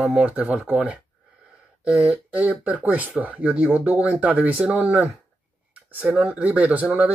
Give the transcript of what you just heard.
A morte Falcone. E per questo io dico, documentatevi, se non, ripeto, se non avete.